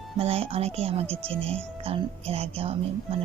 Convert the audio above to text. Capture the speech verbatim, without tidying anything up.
মেলায় অনেকেই আমাকে চেনে, কারণ এর আগেও আমি মানে।